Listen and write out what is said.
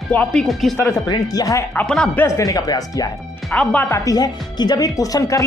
Copy को किस तरह से प्रेजेंट किया है, अपना बेस्ट देने का प्रयास किया है। अब बात आती है कि जब एक क्वेश्चन कर